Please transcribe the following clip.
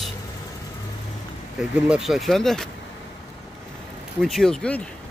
Got a good left side fender. Windshield's good.